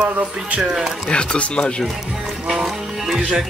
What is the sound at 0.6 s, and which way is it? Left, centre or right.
Speech, centre.